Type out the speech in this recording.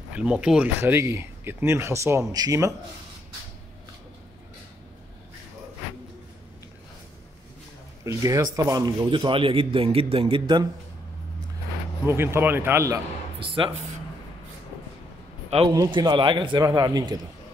الموتور الخارجي 2 حصان شيمة. الجهاز طبعا جودته عالية جدا جدا جدا، ممكن طبعا يتعلق في السقف أو ممكن على عجل زي ما إحنا عاملين كده.